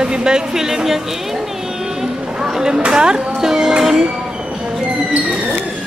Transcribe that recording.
Lebih baik film yang ini, film kartun.